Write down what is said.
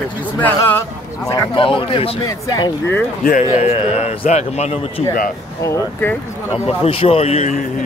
My old addition. Oh, yeah? Yeah. Zach is my number two guy. Oh, okay. I'm pretty sure you.